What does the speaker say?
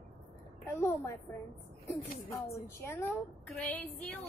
Hello, my friends. This is our channel Crazy.